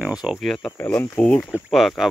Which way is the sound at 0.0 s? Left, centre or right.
Centre.